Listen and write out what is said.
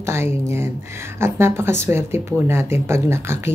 Tayo niyan. At napakaswerte po natin pag nakakita.